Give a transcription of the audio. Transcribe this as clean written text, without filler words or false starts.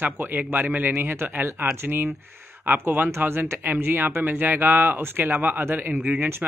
आपको एक बारी में लेनी है। तो L-आर्जिनिन आपको 1000 mg यहाँ पे मिल जाएगा। उसके अलावा अदर इंग्रेडिएंट्स में।